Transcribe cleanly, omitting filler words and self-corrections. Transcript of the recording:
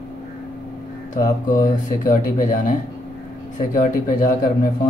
तो आपको सिक्योरिटी पे जाना है। सिक्योरिटी पे जाकर अपने फ़ोन।